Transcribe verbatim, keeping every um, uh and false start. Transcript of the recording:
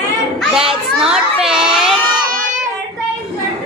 That's not fair.